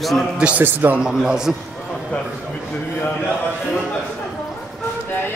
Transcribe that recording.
Şimdi dış sesi de almam lazım.